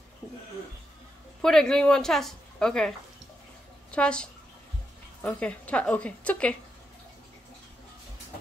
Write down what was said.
Put a green one, trash. Okay. Trash. Okay. Trash. Okay. It's okay.